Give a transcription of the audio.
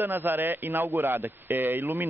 Nazaré inaugurada, iluminada.